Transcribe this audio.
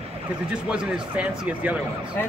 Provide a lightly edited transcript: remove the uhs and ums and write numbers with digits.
Because it just wasn't as fancy as the other ones.